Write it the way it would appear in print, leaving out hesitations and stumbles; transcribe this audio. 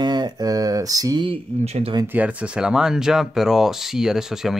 Sì, in 120 Hz se la mangia, però sì, adesso siamo